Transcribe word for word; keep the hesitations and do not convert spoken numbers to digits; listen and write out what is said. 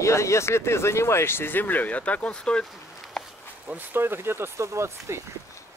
Если ты занимаешься землей, а так он стоит, он стоит где-то сто двадцать тысяч.